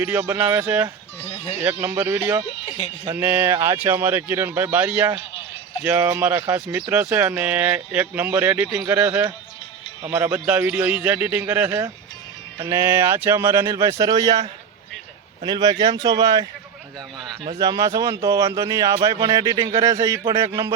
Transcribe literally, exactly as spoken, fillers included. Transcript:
Video બનાવે છે, એક નંબર વિડીયો. અને આ છે અમારે કિરણભાઈ બારિયા, જે અમારા ખાસ મિત્ર છે અને એક નંબર એડિટિંગ કરે છે. અમારા બધા વિડીયો એ જ એડિટિંગ કરે છે. અને આ છે અમારે અનિલભાઈ સરવૈયા. અનિલભાઈ, કેમ છો ભાઈ? મજામાં. મજામાં છો ને? તો વાંધો નહીં. આ ભાઈ પણ એડિટિંગ કરે છે, એ પણ એક નંબર.